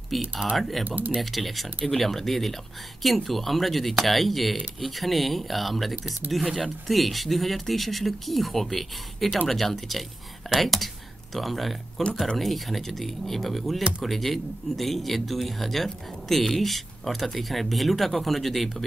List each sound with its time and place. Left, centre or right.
0.1 s speech: centre
0.8 s speech: right
1.2 s speech: centre